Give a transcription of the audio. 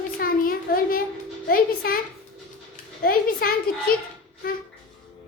Bir saniye. Öl bir. Öl bir sen. Öl bir sen küçük. Heh.